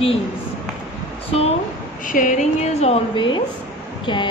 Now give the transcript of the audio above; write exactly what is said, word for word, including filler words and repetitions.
Bees. So sharing is always caring.